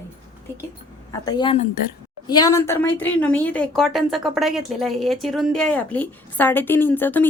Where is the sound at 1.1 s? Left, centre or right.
Centre.